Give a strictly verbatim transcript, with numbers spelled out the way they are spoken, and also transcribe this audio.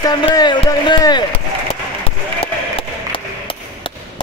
Andre, udah Andre.